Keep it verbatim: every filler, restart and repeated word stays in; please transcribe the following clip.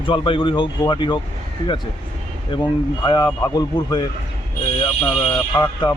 জলপাইগুড়ি হোক, গুয়াহাটি হোক, ঠিক আছে, এবং ভায়া ভাগলপুর হয়ে আপনার ফারাক্কা।